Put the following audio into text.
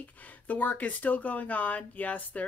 The work is still going on. Yes, there